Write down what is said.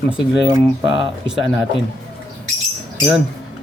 Masigla yung pisa natin. Ayun.